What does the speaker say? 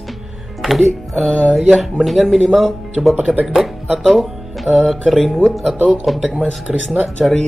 Jadi ya mendingan minimal coba pakai tech deck atau ke Rainwood atau kontak Mas Krisna cari